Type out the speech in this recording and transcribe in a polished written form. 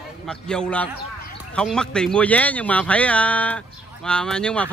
Mặc dù là không mất tiền mua vé nhưng mà phải.